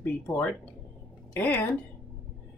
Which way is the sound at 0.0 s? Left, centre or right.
Left.